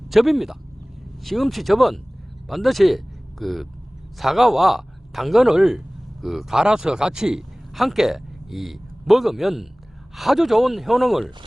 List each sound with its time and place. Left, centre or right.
0.1 s a man's voice: centre